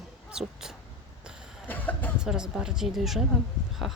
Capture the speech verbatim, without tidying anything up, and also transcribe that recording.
Cud. Coraz bardziej dojrzewam. Ha.